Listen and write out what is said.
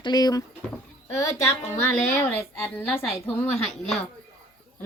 ลืม เออ จับออกมาแล้ว แล้วอันเราใส่ถุงไว้ให้แล้ว